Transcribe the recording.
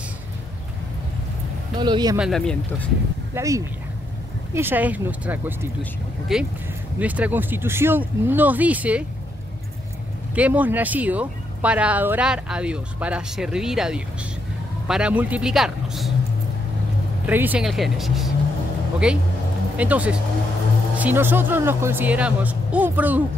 No los 10 mandamientos, la Biblia. Esa es nuestra Constitución, ¿ok? Nuestra Constitución nos dice que hemos nacido para adorar a Dios, para servir a Dios, para multiplicarnos. Revisen el Génesis, ¿ok? Entonces, si nosotros nos consideramos un producto